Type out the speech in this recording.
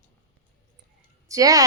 4।